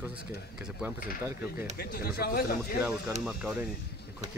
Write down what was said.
Cosas que se puedan presentar. Creo que nosotros tenemos que ir a buscar el marcador en cualquier